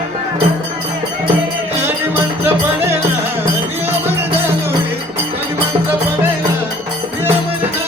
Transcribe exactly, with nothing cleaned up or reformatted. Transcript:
कानी मंत्र पडेला मी अमर झालो रे, कानी मंत्र पडेला मी अमर.